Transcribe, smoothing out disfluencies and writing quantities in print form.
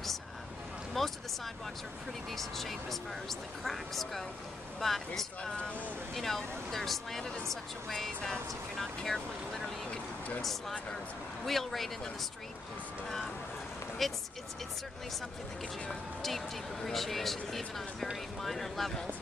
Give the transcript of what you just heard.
Most of the sidewalks are in pretty decent shape as far as the cracks go, but you know, they're slanted in such a way that if you're not careful, you could slide or wheel right into the street. It's certainly something that gives you a deep, deep appreciation, even on a very minor level.